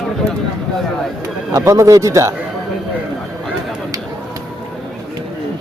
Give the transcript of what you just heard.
അപ്പൊ ഒന്ന് കയറ്റിട്ടാ.